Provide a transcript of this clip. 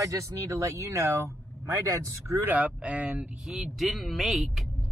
I just need to let you know, my dad screwed up and he didn't make